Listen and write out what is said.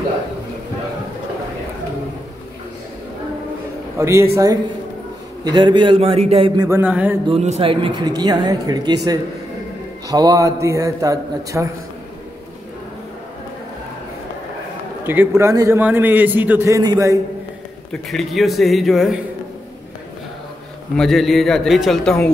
और ये साइड इधर भी अलमारी टाइप में बना है, दोनों साइड में खिड़कियां हैं, खिड़की से हवा आती है अच्छा, क्योंकि पुराने ज़माने में एसी तो थे नहीं भाई, तो खिड़कियों से ही जो है मज़े लिए जाते हैं। चलता हूँ।